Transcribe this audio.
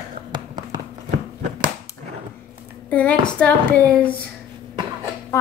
The next up is